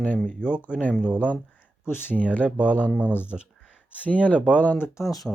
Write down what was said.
Önemi yok. Önemli olan bu sinyale bağlanmanızdır. Sinyale bağlandıktan sonra